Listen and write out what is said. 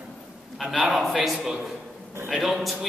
I'm not on Facebook. I don't tweet.